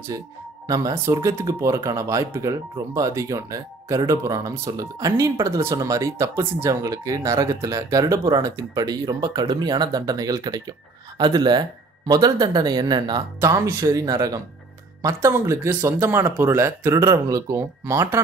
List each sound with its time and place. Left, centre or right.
0.7 s speech: right
11.1 s speech: right
13.4 s speech: right
15.2 s speech: right
16.9 s speech: right